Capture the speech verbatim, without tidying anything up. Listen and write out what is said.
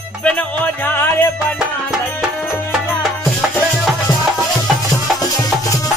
बिन औजार बना दई।